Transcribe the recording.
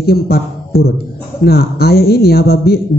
Empat urut. Nah, ayah ini apabila.